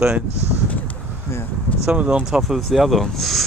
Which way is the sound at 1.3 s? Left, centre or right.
Left.